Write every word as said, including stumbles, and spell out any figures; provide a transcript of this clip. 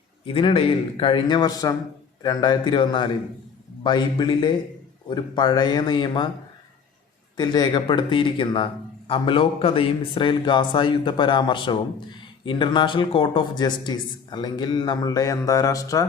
ഇതിനിടയിൽ കഴിഞ്ഞ വർഷം രണ്ടായിരത്തി ഇരുപത്തിനാലിൽ ബൈബിളിലെ ഒരു പഴയ നിയമത്തിൽ രേഖപ്പെടുത്തിയിരിക്കുന്ന അമലോക് കഥയും ഇസ്രയേൽ ഗാസ യുദ്ധ പരാമർശവും international court of justice അല്ലെങ്കിൽ നമ്മളുടെ അന്താരാഷ്ട്ര.